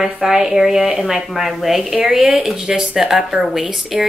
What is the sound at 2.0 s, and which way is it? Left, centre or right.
Speech, right.